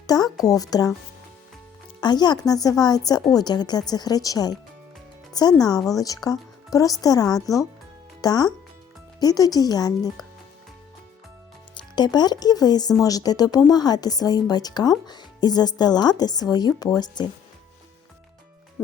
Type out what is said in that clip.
Та ковдра. А як називається одяг для цих речей? Це наволочка, простирадло та підодіяльник. Тепер і ви зможете допомагати своїм батькам і застилати свою постіль.